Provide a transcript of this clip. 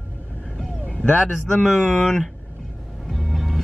That is the moon.